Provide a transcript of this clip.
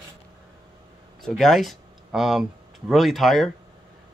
So guys, really tired.